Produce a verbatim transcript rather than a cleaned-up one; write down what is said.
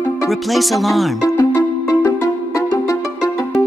Replace alarm.